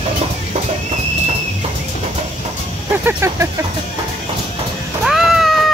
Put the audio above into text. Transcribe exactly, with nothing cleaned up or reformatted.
Bye!